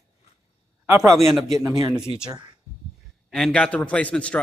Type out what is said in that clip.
I'll probably end up getting them here in the future. And got the replacement strut.